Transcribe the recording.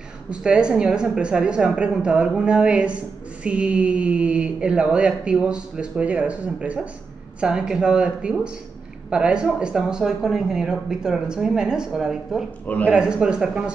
Ustedes, señores empresarios, ¿se han preguntado alguna vez si el lavado de activos les puede llegar a sus empresas? ¿Saben qué es lavado de activos? Para eso estamos hoy con el ingeniero Víctor Alonso Jiménez. Hola, Víctor. Hola. Gracias por estar con nosotros.